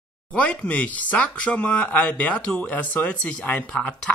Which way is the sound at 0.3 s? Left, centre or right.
Centre.